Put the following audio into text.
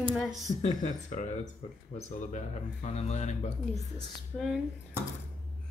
Mess. That's alright, that's what it's all about, having fun and learning. But use the spoon.